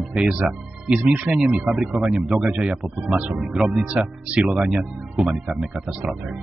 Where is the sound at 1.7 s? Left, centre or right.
Centre.